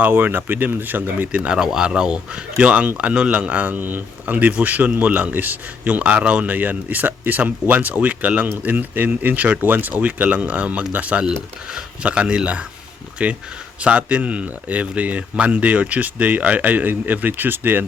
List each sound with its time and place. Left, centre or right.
0.0 s speech: right
1.3 s speech: centre; by 17.8 s right